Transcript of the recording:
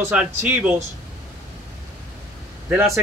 Los archivos de la